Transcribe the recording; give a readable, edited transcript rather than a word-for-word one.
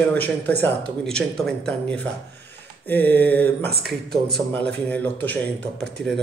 1900 esatto, quindi 120 anni fa, ma scritto insomma alla fine dell'Ottocento, a partire